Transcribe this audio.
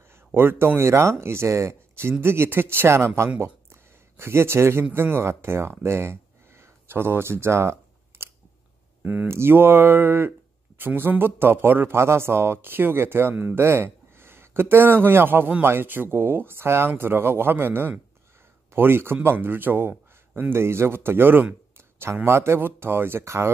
월동이랑 이제 진드기 퇴치하는 방법, 그게 제일 힘든 것 같아요. 네, 저도 진짜 2월 중순부터 벌을 받아서 키우게 되었는데, 그때는 그냥 화분 많이 주고 사양 들어가고 하면은 벌이 금방 늘죠. 근데 이제부터 여름 장마 때부터 이제 가을